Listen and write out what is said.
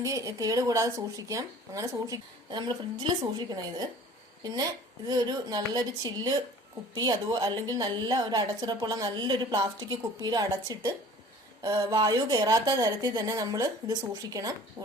കേടുകൂടാതെ സൂക്ഷിക്കാം. അങ്ങനെ നമ്മൾ ഫ്രിഡ്ജിൽ സൂക്ഷിക്കണം ഇത്. പിന്നെ ഇത് ഒരു നല്ലൊരു ചില്ല് കുപ്പി, അല്ലെങ്കിൽ നല്ല ഒരു അടച്ചുറപ്പുള്ള നല്ലൊരു പ്ലാസ്റ്റിക് കുപ്പിയിൽ അടച്ചിട്ട് വായു കയറാത്ത തരത്തിൽ തന്നെ നമ്മൾ ഇത് സൂക്ഷിക്കണം.